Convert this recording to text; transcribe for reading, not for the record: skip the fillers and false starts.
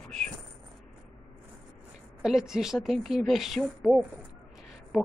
O eletricista tem que investir um pouco.